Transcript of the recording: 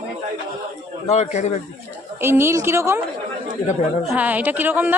দাও carry bag. এই নীল কীরকম? এটা বেনারসি। হ্যাঁ, এটা কীরকম দাম?